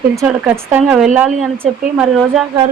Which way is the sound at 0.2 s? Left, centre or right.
Centre.